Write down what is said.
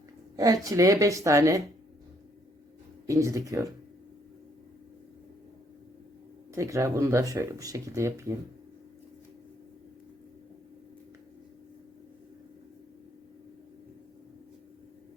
Her çileğe 5 tane inci dikiyorum. Tekrar bunu da şöyle bu şekilde yapayım.